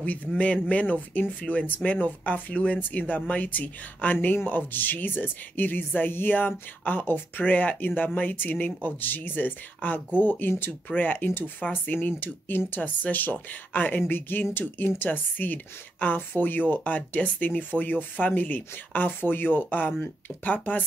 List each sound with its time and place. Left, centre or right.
0.4 s speech: left